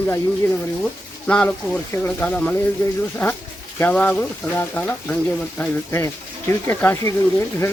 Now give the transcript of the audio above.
ಇಂದಿನವರೆಗೂ 4 ವರ್ಷಗಳ ಕಾಲ ಮಳೆ ಇಲ್ಲದೇ ಇದ್ದರೂ ಸಹ ಯಾವಾಗಲೂ ಸದಾಕಾಲ ಗಂಗೆ ಬರ್ತಾ ಇರುತ್ತೆ. ಇದಕ್ಕೆ ಕಾಶಿ ಗಂಗೆ ಅಂತ.